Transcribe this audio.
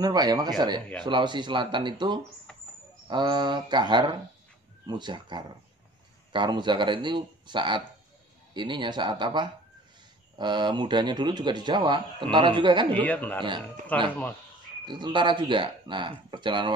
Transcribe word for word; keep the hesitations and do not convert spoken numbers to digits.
Benar Pak ya, Makassar ya? Ya, ya. Sulawesi Selatan itu eh, Kahar Muzakkar. Kahar Muzakkar itu saat ininya, saat apa? Eh, mudanya dulu juga di Jawa, tentara Hmm, juga kan dulu? Iya, tentara. Ya. Nah, Tentara semua. Itu tentara juga. Nah, perjalanan.